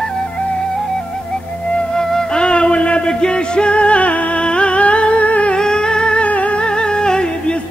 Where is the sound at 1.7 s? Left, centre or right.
Centre.